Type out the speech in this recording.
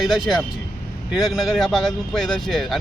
पैदाशी आहे आमची, टिळकनगर ह्या भागातून पैदाशी आहे. आणि